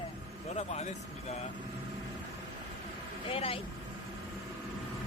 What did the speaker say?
너라고 안 했습니다. 에라이.